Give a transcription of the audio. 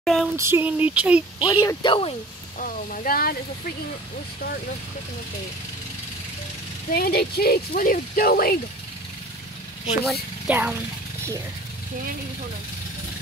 Down, Sandy Cheeks. What are you doing? Oh my god, it's a freaking. Let's start no freaking update. Sandy Cheeks, what are you doing? She went down here. Sandy, hold on.